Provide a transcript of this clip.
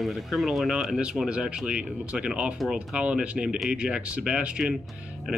With a criminal or not, and this one is actually, it looks like an off-world colonist named Ajax Sebastian, and